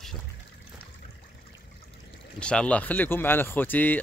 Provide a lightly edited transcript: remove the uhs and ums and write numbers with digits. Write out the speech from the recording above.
ان شاء الله خليكم معنا خوتي.